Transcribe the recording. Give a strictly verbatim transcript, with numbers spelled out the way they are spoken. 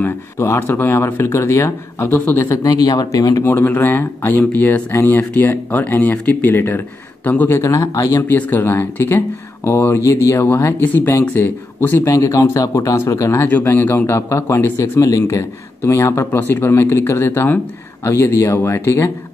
है। तो आठ सौ रुपये यहाँ पर फिल कर दिया। अब दोस्तों देख सकते हैं कि यहाँ पर पेमेंट मोड मिल रहे हैं I M P S, N E F T और N E F T pay later. तो हमको क्या करना है, I am P S करना है, ठीक है। और ये दिया हुआ है इसी बैंक से, उसी बैंक अकाउंट से आपको ट्रांसफ़र करना है जो बैंक अकाउंट आपका कॉइनडीसीएक्स में लिंक है। तो मैं यहाँ पर प्रोसीड पर मैं क्लिक कर देता हूँ। अब ये दिया हुआ है, ठीक है।